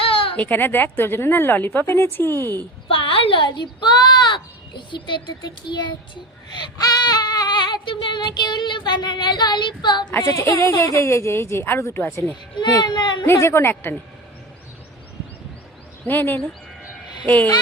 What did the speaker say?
এখানে দেখ, তোর জন্য না ললিপপ এনেছি। পা ললিপপ, দেখি তো এটাতে কি আছে। তুমি আমাকে উল্লু বানালে, ললিপপ। আচ্ছা, এই যে, এই যে, এই যে, এই যে, এই যে, আরো দুটো আছে, নে। নে। না, না, না। নে, যে কোনো একটা নে, নে নে নে। এ।